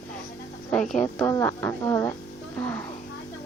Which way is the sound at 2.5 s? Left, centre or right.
Centre.